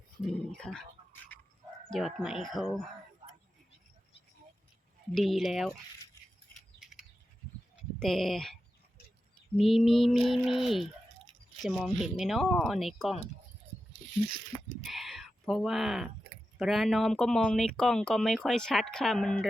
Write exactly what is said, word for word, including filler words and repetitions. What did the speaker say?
นี่ค่ะ ยอดใหม่เขา ดีแล้ว แต่ มีมีมีมี จะมองเห็นไหมเนาะในกล้อง เพราะว่าประนอมก็มองในกล้องก็ไม่ค่อยชัดค่ะมัน